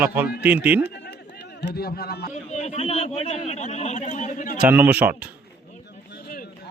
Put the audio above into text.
ফলাফল 3-3। 4 নম্বর শট।